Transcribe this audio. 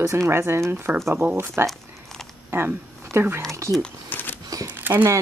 Resin for bubbles, but they're really cute. And then